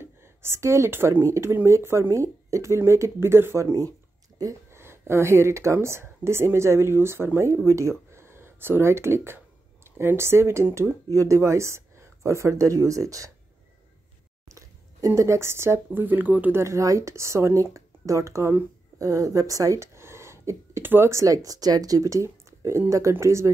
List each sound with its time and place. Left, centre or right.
0.0 s speech: right
4.4 s a sound: right
4.8 s speech: right
14.5 s speech: right
16.6 s speech: right